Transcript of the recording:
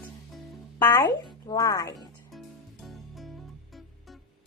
Pipeline.